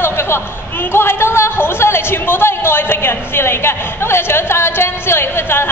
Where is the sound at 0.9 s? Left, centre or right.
Left.